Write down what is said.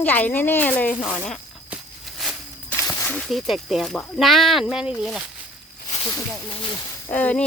ใหญ่แน่ๆเลยหน่อเนี้ย มันตีแตกๆบ่นานแม่นี่ดีนะ เออนี่